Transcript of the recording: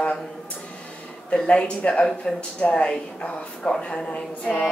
The lady that opened today, oh, I've forgotten her name as well.